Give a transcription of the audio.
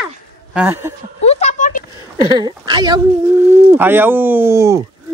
उतापट्टि। आयौ। आयौ।